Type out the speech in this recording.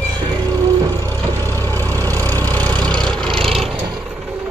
(no speech)